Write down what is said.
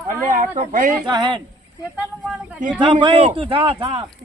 અલે આ તો ભાઈ જા હેડ. ખેતરનું માણું તું જા ભાઈ, તું જા જા.